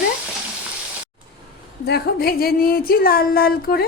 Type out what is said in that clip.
দেখো ভেজে নিয়েছি লাল লাল করে।